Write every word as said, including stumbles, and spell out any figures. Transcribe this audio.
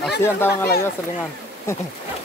Así andaban a la Jocelyn antes.